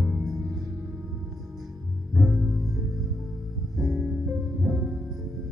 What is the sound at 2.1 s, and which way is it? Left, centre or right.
Music, centre.